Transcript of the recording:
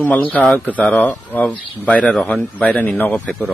Mal wngkha kwcharo o baira rohor, bairani nogo phaiphuru.